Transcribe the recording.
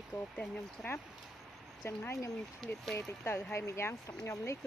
គោផ្ទះខ្ញុំស្រាប់ចឹងហើយខ្ញុំឆ្លៀតពេលតិចទៅហើយម្យ៉ាងស្រុកខ្ញុំនេះ។